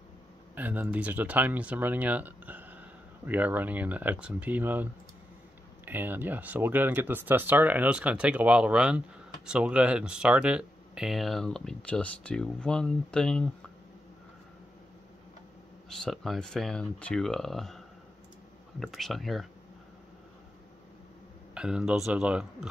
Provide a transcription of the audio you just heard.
And then these are the timings I'm running at. We are running in the XMP mode. And yeah, so we'll go ahead and get this test started. I know it's going to take a while to run, so we'll go ahead and start it. And let me just do one thing. Set my fan to 100% here. And then those are the